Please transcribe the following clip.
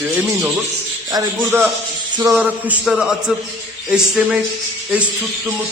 Emin olun. Yani burada şuralara kuşları atıp eşlemek, eş tuttu mu.